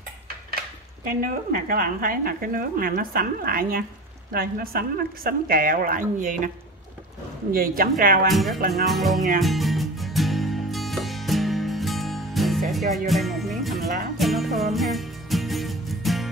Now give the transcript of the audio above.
Cái nước nè các bạn thấy là cái nước này nó sánh lại nha. Đây nó sánh kẹo lại như vậy nè. Như vậy chấm rau ăn rất là ngon luôn nha. Mình sẽ cho vô đây một miếng hành lá cho nó thơm ha.